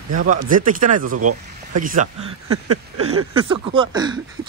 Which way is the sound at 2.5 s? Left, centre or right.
Right.